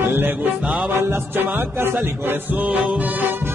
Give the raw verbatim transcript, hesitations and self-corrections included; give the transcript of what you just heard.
Le gustaban las chamacas al hijo de su.